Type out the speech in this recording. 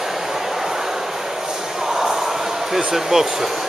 Questo è il box.